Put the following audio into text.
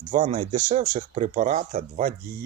Два найдешевших препарата, два.